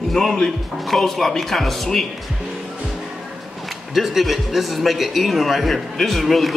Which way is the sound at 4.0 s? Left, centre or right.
Centre.